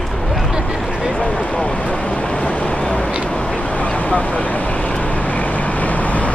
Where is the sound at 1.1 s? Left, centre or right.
Left.